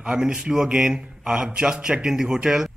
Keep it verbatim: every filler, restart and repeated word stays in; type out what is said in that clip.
I'm in Islu again. I have just checked in the hotel.